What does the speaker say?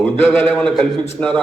ఉద్యోగాలు ఏమైనా కల్పించినారా?